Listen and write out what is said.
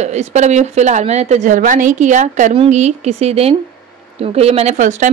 इस पर अभी फ़िलहाल मैंने तजर्बा नहीं किया, करूँगी किसी दिन, क्योंकि ये मैंने फ़र्स्ट टाइम।